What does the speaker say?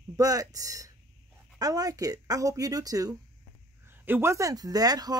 But I like it. I hope you do too. It wasn't that hard.